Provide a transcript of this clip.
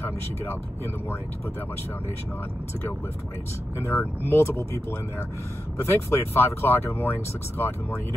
Time does she get up in the morning to put that much foundation on to go lift weights? And there are multiple people in there. But thankfully at 5 o'clock in the morning, 6 o'clock in the morning, you